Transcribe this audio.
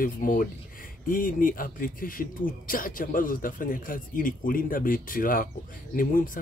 Mode. Hii ni application tu chache ambazo zitafanya kazi ili kulinda betri lako. Ni muhimu sana.